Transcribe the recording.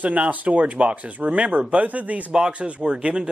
Some nice storage boxes. Remember, both of these boxes were given to